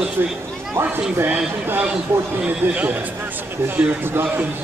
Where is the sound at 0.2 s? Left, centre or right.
Right.